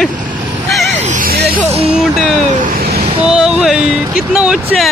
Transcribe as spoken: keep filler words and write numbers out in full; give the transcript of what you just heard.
ये देखो ऊंट, ओ भाई कितना ऊंचा है।